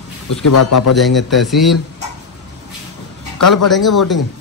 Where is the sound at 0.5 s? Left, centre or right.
Left.